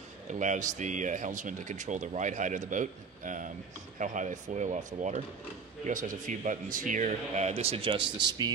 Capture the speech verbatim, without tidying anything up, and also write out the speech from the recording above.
It allows the uh, helmsman to control the ride height of the boat, um, how high they foil off the water. He also has a few buttons here. Uh, this adjusts the speed.